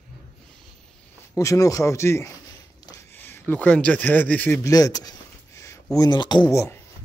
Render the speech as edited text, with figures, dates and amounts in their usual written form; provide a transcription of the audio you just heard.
وشنو خاوتي، لو كان جات هذه في بلاد وين القوة.